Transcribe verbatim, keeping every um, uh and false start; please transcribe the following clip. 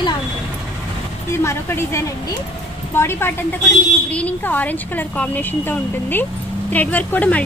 ఇలా ఉంటుంది. ఇది మరొక డిజైన్ అండి. బాడీ పార్ట్ అంతా కూడా మీకు గ్రీన్ ఇంకా ఆరెంజ్ కలర్ కాంబినేషన్తో ఉంటుంది. థ్రెడ్ వర్క్ కూడా.